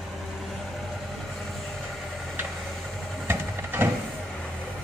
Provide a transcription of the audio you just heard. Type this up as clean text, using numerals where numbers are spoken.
(no speech)